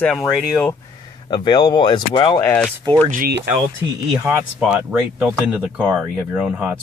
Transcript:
XM radio available, as well as 4G LTE hotspot right built into the car. You have your own hotspot.